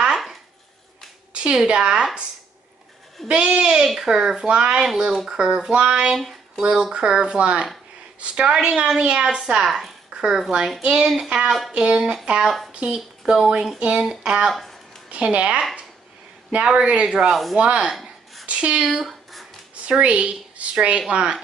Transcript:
Two dots, big curved line, little curved line, little curved line. Starting on the outside, curved line in, out, in, out, keep going in, out, connect. Now we're going to draw 1, 2, 3 straight lines.